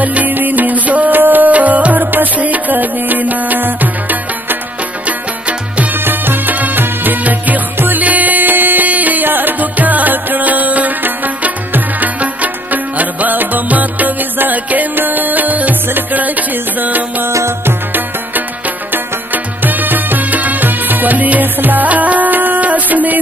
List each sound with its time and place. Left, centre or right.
0.0 s music: right
5.0 s music: right
5.9 s music: right
17.3 s music: right
17.6 s music: right